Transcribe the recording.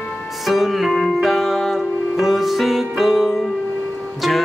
सुनता उसको।